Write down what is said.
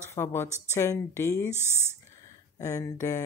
For about 10 days, and